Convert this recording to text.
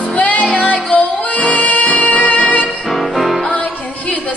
Way I go weak. I can hear the